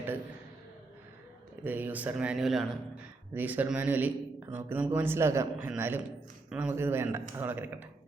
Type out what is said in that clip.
ഇത് യൂസർ മാനുവലാണ്. ഇത് user manually നോക്കി നമുക്ക് മനസ്സിലാക്കാം. എന്നാലും നമുക്കിത് വേണ്ട, അതവിടെ കിടക്കട്ടെ.